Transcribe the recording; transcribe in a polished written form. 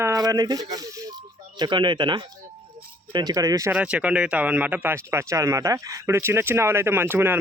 ఇది సెకండ్ అవుతానా ఫ్రెండ్స్? ఇక్కడ చూసారా, సెకండ్ అవుతావు అనమాట, ఫస్ట్ ఫస్ట్ అనమాట. ఇప్పుడు చిన్న చిన్న ఆవులు అయితే మంచిగా ఉన్నాయి.